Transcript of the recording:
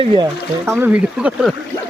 আমরা ভিডিও কর।